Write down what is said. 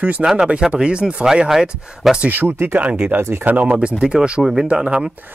Füßen an, aber ich habe Riesenfreiheit, was die Schuhdicke angeht. Also ich kann auch mal ein bisschen dickere Schuhe im Winter anhaben.